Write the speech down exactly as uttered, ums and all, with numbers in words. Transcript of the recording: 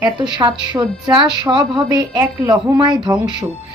এত সাজসজ্জা সব হবে এক লহমায় ধ্বংস।